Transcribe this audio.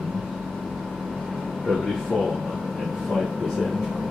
Probably 4 and 5%.